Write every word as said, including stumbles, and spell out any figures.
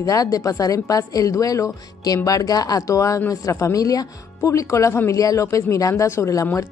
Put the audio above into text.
De pasar en paz el duelo que embarga a toda nuestra familia, publicó la familia López Miranda sobre la muerte.